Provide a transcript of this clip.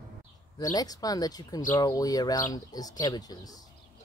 The next plant that you can grow all year round is cabbages.